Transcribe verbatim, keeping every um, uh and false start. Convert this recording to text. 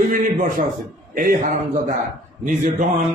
Minute বসা আছে। এই হারামজাদা নিজে ডন।